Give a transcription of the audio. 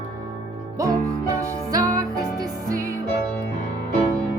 Бог наш захист і сила.